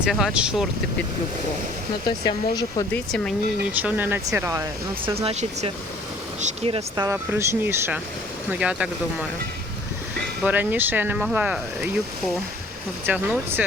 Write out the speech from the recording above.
Вдягати шорти під юбку. Ну, тобто я можу ходити, і мені нічого не натирає. Ну, це значить, шкіра стала пружніша. Ну, я так думаю. Бо раніше я не могла юбку вдягнути.